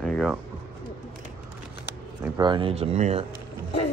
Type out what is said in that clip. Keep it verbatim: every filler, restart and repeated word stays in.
There you go. He probably needs a mirror.